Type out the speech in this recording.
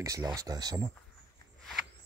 It's the last day of summer.